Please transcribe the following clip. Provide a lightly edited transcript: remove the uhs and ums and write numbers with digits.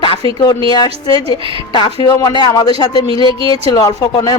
টাফিকেও নিয়ে আসছে, যে টাফিও মানে আমাদের সাথে মিলে গিয়েছিল অল্পক্ষণের।